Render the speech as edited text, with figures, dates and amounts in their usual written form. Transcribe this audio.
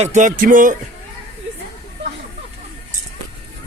Tak kim o?